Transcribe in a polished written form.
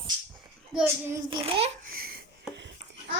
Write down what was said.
Gördüğünüz gibi.